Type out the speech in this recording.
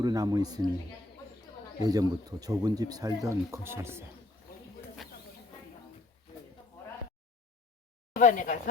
나무 있으니 예전부터 좁은 집 살던 것일세. 반에 가서.